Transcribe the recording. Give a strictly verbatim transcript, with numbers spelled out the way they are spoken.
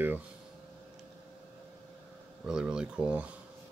Really, really cool.